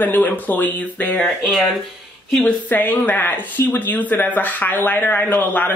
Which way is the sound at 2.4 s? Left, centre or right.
Left.